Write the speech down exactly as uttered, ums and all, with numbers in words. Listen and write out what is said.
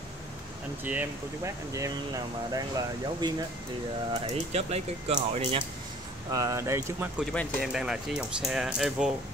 Anh chị em, cô chú bác, anh chị em nào mà đang là giáo viên á, thì hãy chớp lấy cái cơ hội này nha. À, đây trước mắt cô chú bác anh chị em đang là chiếc dòng xe Evo.